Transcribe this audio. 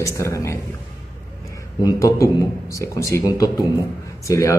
Este remedio. Un totumo, se consigue un totumo, se le